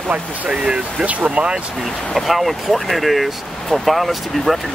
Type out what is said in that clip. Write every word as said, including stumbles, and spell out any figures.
I'd like to say is this reminds me of how important it is for violence to be recognized.